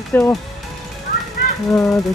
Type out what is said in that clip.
सकते हो।